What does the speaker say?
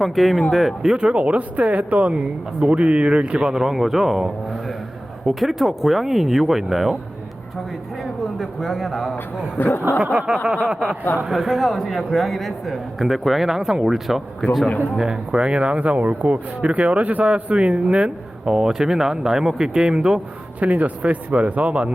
한 게임인데 이거 저희가 어렸을 때 했던 놀이를 기반으로 한 거죠? 네. 뭐 캐릭터가 고양이인 이유가 있나요? 저기 테레비 보는데 고양이가 나와갖고 별 생각 없이 그냥 고양이를 했어요. 근데 고양이는 항상 옳죠. 그렇죠. 네, 고양이는 항상 옳고 이렇게 여럿이서 할 수 있는 재미난 나이 먹기 게임도 챌린저스 페스티벌에서.